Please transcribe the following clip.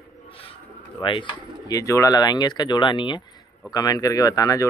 तो भाई ये जोड़ा लगाएंगे, इसका जोड़ा नहीं है, और कमेंट करके बताना जोड़ा।